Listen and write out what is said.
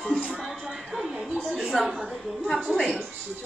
就是他不会。